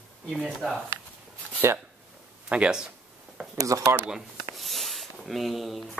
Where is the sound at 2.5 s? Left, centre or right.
Centre.